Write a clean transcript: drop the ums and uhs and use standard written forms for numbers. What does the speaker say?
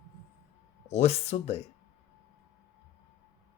Ось сюди.